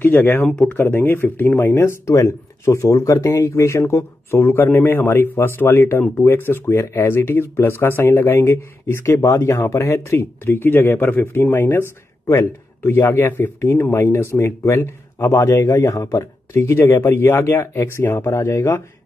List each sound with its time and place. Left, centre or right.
0.0 s speech: left
0.5 s speech: centre
0.7 s speech: left
3.4 s speech: left
12.8 s speech: left
14.0 s speech: left